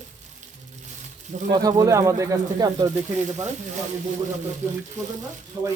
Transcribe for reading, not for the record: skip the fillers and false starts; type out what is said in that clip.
কথা বলে আমাদের কাছ থেকে আপনারা দেখে নিতে পারেন। আমি বলবো যে আপনারা কেউ মিস করবেন না, সবাই।